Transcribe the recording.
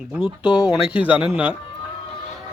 গুরুত্ব অনেকেই জানেন না।